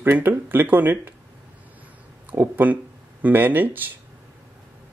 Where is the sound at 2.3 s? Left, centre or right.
Right.